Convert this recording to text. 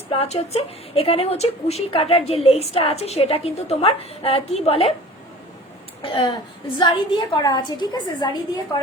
Plus হচ্ছে এখানে হচ্ছে কুশি কাটার যে লেসটা আছে সেটা কিন্তু তোমার কি বলে জারি দিয়ে করা আছে, ঠিক আছে, জারি দিয়ে করা।